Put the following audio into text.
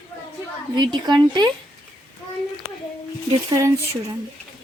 వీటికంటే difference చూడండి.